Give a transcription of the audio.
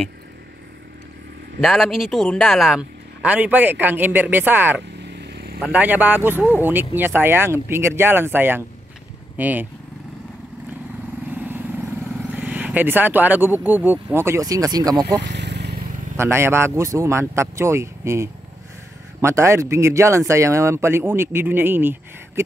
Dalam ini turun dalam. Anu dipakai kang ember besar. Tandanya bagus, uniknya sayang, pinggir jalan sayang. Nih. Di sana tuh ada gubuk-gubuk. Mau ko juga singgah-singgah mau ko. Tandanya bagus, mantap coy. Nih. Mata air pinggir jalan sayang, memang paling unik di dunia ini.